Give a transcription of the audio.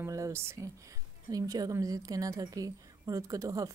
मुलव्विस हैं। हलीम शाह का मज़ीद कहना था कि औरत को तहफ़्फ़ुज़।